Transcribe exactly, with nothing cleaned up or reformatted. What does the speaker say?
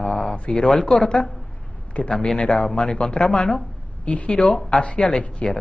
Figueroa Alcorta, que también era mano y contramano, y giró hacia la izquierda.